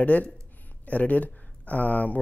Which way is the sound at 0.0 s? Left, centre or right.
Left.